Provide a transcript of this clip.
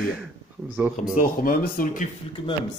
خمسة وخمامس. خمسة وخمامس والكيف في الكمامس.